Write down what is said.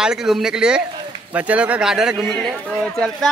के घूमने के लिए, बच्चे लोग का गार्डन है घूमने के लिए, तो चलता।